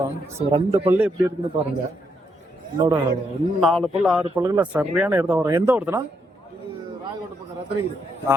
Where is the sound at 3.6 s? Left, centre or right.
Centre.